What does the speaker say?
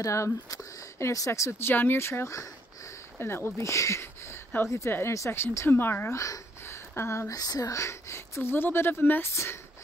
Intersects with John Muir Trail, and that will be, I will get to that intersection tomorrow. So it's a little bit of a mess.